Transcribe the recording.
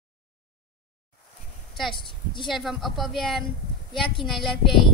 Cześć, dzisiaj Wam opowiem, jaki najlepiej